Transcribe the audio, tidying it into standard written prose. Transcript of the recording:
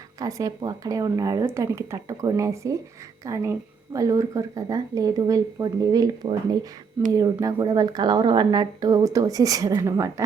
కాసేపు అక్కడే ఉన్నాడు తనకి తట్టుకునేసి. కానీ వాళ్ళు ఊరుకోరు కదా, లేదు వెళ్ళిపోండి వెళ్ళిపోండి మీరు ఉన్నా కూడా వాళ్ళు కలవరు అన్నట్టు తోసేసారనమాట.